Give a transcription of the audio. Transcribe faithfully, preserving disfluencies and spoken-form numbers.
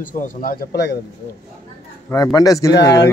నాకు చెప్పలే కదా మీరు. బండి వేసుకు వెళ్ళిపోయారు.